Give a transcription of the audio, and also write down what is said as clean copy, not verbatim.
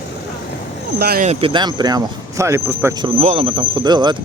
Ну, далі не підемо прямо. Далі проспект Чорновола, ми там ходили, давайте.